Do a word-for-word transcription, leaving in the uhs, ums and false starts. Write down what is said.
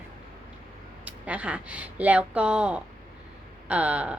นะคะ แล้วก็ เอ่อ